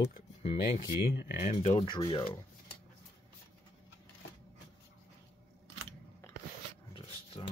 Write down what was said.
Mankey, and Dodrio. Just